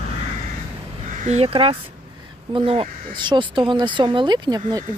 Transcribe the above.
І якраз воно з 6 на 7 липня.